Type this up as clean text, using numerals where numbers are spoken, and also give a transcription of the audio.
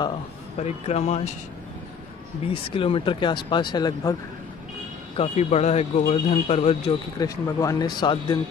परिक्रमा 20 किलोमीटर के आसपास है लगभग। काफ़ी बड़ा है गोवर्धन पर्वत, जो कि कृष्ण भगवान ने 7 दिन।